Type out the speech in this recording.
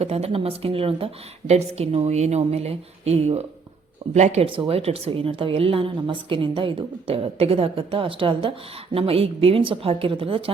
ಅಂದರೆ ನಮ್ಮ ಸ್ಕಿನ್ನಲ್ಲಿರುವಂಥ dead skin ಏನೋ, ಆಮೇಲೆ ಈ black heads, white heads ಏನಿರ್ತಾವೆ ಎಲ್ಲನೂ ನಮ್ಮ ಸ್ಕಿನ್ನಿಂದ ಇದು ತೆಗೆದುಹಾಕುತ್ತೆ. ಅಷ್ಟೇ ಅಲ್ಲದೆ ನಮ್ಮ ಈಗ ಬೇವಿನ ಸೊಪ್ಪು ಹಾಕಿರೋದ್ರಿಂದ.